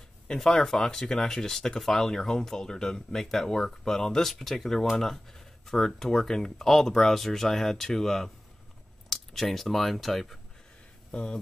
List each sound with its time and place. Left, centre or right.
0.3 s speech: centre
11.1 s speech: left